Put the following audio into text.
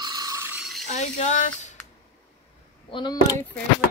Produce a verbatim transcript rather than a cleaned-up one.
I got one of my favorite.